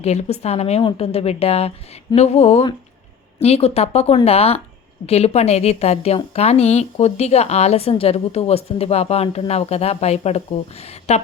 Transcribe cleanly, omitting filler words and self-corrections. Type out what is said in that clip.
గెలుపు స్థానమే ఉంటుంది బిడ్డ. నీకు తప్పకుండా గెలుపు అనేది తథ్యం. కానీ కొద్దిగా ఆలస్యం జరుగుతూ వస్తుంది బాబా అంటున్నావు కదా, భయపడకు.